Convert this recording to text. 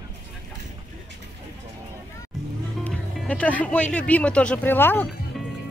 Это мой любимый тоже прилавок.